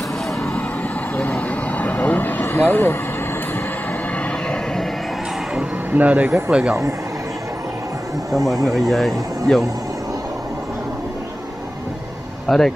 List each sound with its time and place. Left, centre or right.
1.1 s vehicle: left
5.9 s speech: right
8.6 s speech: centre
12.4 s speech: centre